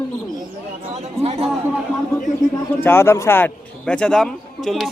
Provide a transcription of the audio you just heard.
চাওয়া দাম 60, বেচা দাম 40।